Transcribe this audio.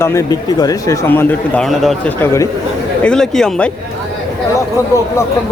দামে বিক্রি করে সেই সম্বন্ধে একটু ধারণা দেওয়ার চেষ্টা করি। এগুলো কি আম ভাই?